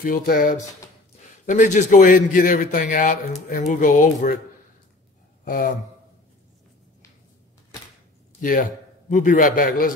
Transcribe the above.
Fuel tabs. Let me just go ahead and get everything out and we'll go over it. Yeah, we'll be right back. Let's